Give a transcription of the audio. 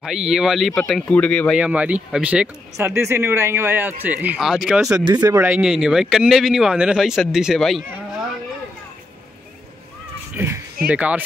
भाई ये वाली पतंग टूट गई भाई हमारी। अभिषेक सर्दी से नहीं उड़ाएंगे भाई आपसे, आज का सद्दी से उड़ाएंगे ही नहीं भाई, कन्ने भी नहीं बांधना भाई सद्दी से भाई, बेकार।